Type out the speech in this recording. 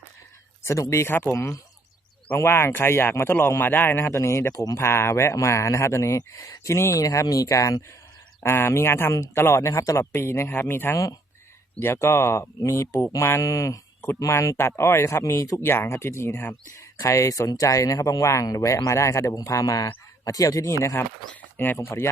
สนุกดีครับผม ว่างๆใครอยากมาทดลองมาได้นะครับ ตอนนี้เดี๋ยวผมพาแวะมานะครับ ตอนนี้ที่นี่นะครับมีการ มีงานทำตลอดนะครับ ตลอดปีนะครับ มีทั้ง เดี๋ยวก็มีปลูกมันขุดมันตัดอ้อยนะครับ มีทุกอย่างครับที่นี่นะครับ ใครสนใจนะครับว่างๆแวะมาได้ครับเดี๋ยวผมพามาเที่ยวที่นี่นะครับ ยังไงผมขออนุญาต